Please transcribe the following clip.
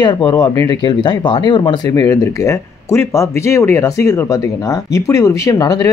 இருப்பாரோ அப்படின்ற கேள்வி தான் இப்போ அனைவர் மனசுலையுமே எழுந்திருக்கு. குறிப்பாக விஜயோடைய ரசிகர்கள் பார்த்தீங்கன்னா இப்படி ஒரு விஷயம் நடந்துடவே